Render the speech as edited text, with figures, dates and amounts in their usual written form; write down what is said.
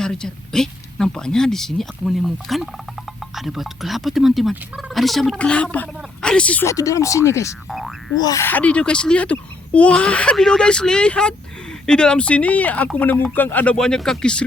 Cari-cari. Nampaknya di sini aku menemukan ada batu kelapa, teman-teman. Ada sabut kelapa. Ada sesuatu dalam sini, guys. Wah, ada guys, lihat tuh. Wah, ada guys, lihat. Di dalam sini aku menemukan ada banyak kaki.